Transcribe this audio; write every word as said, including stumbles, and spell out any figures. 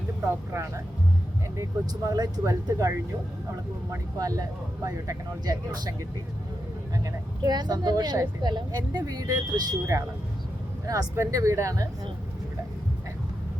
ഡോക്ടറാണ്. എന്റെ കൊച്ചുമകളെ ട്വൽത്ത് കഴിഞ്ഞു. അവൾക്ക് മണിപ്പാലിൽ ബയോടെക്നോളജി അഡ്മിഷൻ കിട്ടി. അങ്ങനെ സന്തോഷമായിട്ട്. എന്റെ വീട് തൃശ്ശൂരാണ്. ഹസ്ബൻഡിന്റെ വീടാണ് ഇവിടെ.